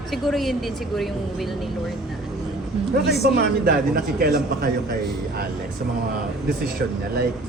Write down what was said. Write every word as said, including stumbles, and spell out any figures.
Siguro yun din siguro yung will ni Lord na ano. Pero kayo ba, Mommy, Daddy, nakikialam pa kayo kay Alex sa mga desisyon niya? Like,